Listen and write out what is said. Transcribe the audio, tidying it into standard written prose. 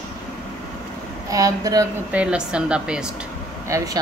ادرک تے لہسن دا پیسٹ، ایہہ وی۔